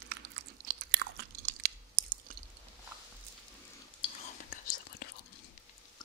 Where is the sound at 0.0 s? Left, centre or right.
Right.